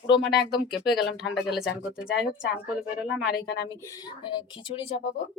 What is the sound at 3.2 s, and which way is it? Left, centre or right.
Speech, left.